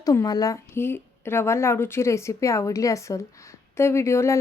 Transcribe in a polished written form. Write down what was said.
तुम्हाला ही रवा लाडूची रेसिपी आवडली असेल तर व्हिडिओला.